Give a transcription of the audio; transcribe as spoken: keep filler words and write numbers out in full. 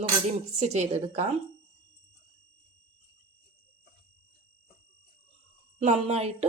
ഒന്നുകൂടി മിക്സ് ചെയ്തെടുക്കാം. നന്നായിട്ട്.